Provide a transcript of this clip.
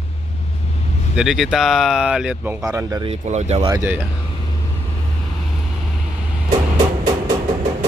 Jadi kita lihat bongkaran dari Pulau Jawa aja ya.